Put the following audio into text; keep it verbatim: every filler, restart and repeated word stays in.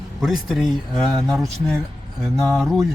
Пристрій е, на ручне, е, на руль.